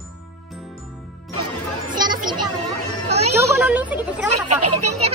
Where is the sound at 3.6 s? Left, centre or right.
Centre.